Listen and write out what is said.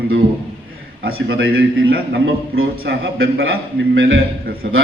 ಒಂದು ಆಶೀರ್ವಾದ ಇದೇ ರೀತಿ ಇಲ್ಲ, ನಮ್ಮ ಪ್ರೋತ್ಸಾಹ ಬೆಂಬಲ ನಿಮ್ಮ ಮೇಲೆ ಸದಾ.